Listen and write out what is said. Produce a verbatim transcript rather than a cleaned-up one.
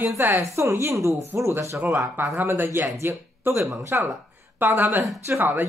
在送印度俘虏的时候啊，把他们的眼睛都给蒙上了，帮他们治好了。